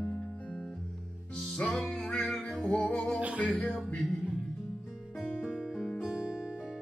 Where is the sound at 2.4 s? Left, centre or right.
Centre.